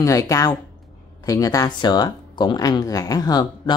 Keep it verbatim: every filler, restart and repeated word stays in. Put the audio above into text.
Nghề cao thì người ta sửa cũng ăn rẻ hơn.